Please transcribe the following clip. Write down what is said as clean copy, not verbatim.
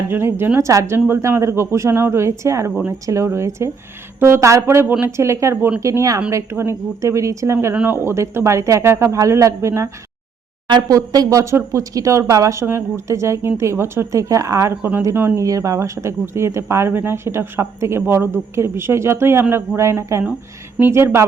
চারজনের জন্য, চারজন বলতে আমাদের গোপুসোনাও রয়েছে আর বোনের ছেলেও রয়েছে। তো তারপরে বোনের ছেলেকে আর বোনকে নিয়ে আমরা একটুখানি ঘুরতে বেরিয়েছিলাম, কেননা ওদের তো বাড়িতে একা একা ভালো লাগবে না। আর প্রত্যেক বছর পুচকিটা ওর বাবার সঙ্গে ঘুরতে যায়, কিন্তু এবছর থেকে আর কোনোদিনও ওর নিজের বাবার সাথে ঘুরতে যেতে পারবে না। সেটা সব থেকে বড় দুঃখের বিষয়। যতই আমরা ঘোরাই না কেন, নিজের বাবা।